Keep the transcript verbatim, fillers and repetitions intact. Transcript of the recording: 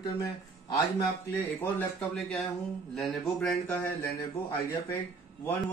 में आज मैं आपके लिए एक और लैपटॉप लेके आया हूँ। लेनोवो ब्रांड का है, Lenovo IdeaPad one.